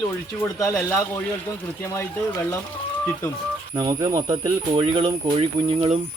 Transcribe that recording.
ഒഴിച്ചു കൊടുത്താൽ എല്ലാ കോഴികൾക്കും കൃത്യമായിട്ട് വെള്ളം കിട്ടും. നമുക്ക് മൊത്തത്തിൽ കോഴികളും കോഴിക്കുഞ്ഞുങ്ങളും.